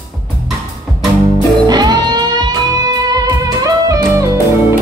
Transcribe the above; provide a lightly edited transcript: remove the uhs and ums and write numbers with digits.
(no speech)